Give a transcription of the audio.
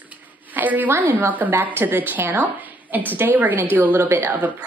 Hi everyone, and welcome back to the channel. And today we're going to do a little bit of a